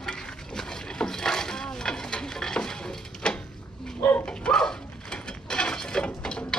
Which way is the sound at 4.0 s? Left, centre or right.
Left.